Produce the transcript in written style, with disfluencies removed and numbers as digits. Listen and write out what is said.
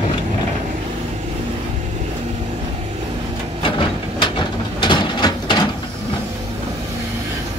(no speech)